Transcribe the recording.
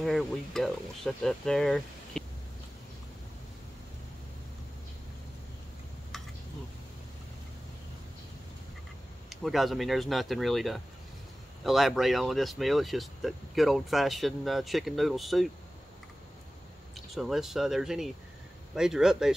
There we go. We'll set that there. Well, guys, I mean, there's nothing really to elaborate on with this meal. It's just that good old-fashioned chicken noodle soup. So unless there's any major updates.